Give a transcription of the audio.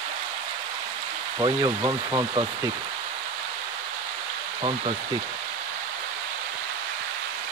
Për një vend fantastik. Fantastik.